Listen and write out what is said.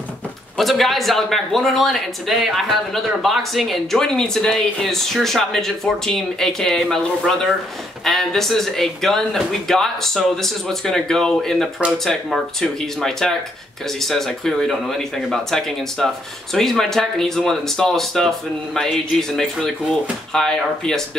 What's up guys, Alec Mac 111, and today I have another unboxing, and joining me today is Sure Shot Midget 14, aka my little brother, and this is a gun that we got, so this is what's going to go in the ProTech Mark II. He's my tech, because he says I clearly don't know anything about teching and stuff. So he's my tech, and he's the one that installs stuff and my AGs and makes really cool high RPS